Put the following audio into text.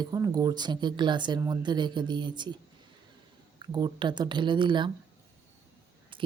দেখুন, গুড় ছেঁকে গ্লাসের মধ্যে রেখে দিয়েছি। গুড়টা তো ঢেলে দিলাম।